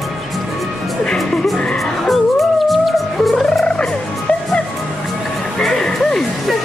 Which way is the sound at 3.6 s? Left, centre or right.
Centre.